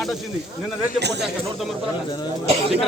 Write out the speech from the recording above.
వచ్చింది నిన్న రేటు చెప్పి కొట్టేస్తా 109 రూపాయలు. ఇక్కడ.